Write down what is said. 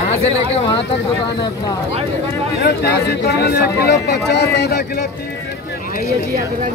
यहाँ से लेके वहाँ तक दुकान है अपना। 1 किलो 50, आधा किलो 30। आइए जी।